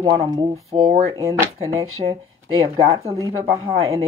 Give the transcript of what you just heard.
Want to move forward in this connection, they have got to leave it behind, and